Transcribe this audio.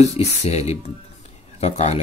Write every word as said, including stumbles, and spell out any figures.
الجزء السالب تقع على.